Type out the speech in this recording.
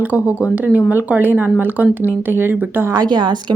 ಮಲ್ಕೊ ಹೋಗು ಅಂದರೆ ನೀವು ಮಲ್ಕೊಳ್ಳಿ, ನಾನು ಮಲ್ಕೊತೀನಿ ಅಂತ ಹೇಳಿಬಿಟ್ಟು ಹಾಗೆ ಹಾಸಿಗೆ.